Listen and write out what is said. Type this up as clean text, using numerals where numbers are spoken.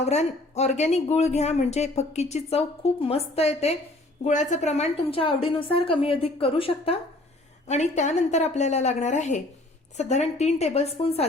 गावरान ऑर्गॅनिक गूळ घ्या, म्हणजे फक्कीची चव खूप मस्त येते. गुळाचं प्रमाण तुमच्या आवडीनुसार कमी अधिक करू शकता. आणि त्यानंतर आपल्याला लागणार आहे साधारण 3 टेबलस्पून.